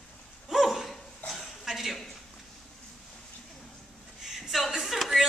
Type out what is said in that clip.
Ooh, how'd you do? So this is a really